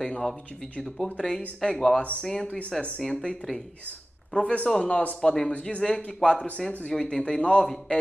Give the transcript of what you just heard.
9 dividido por 3 é igual a 163. Professor, nós podemos dizer que 489 é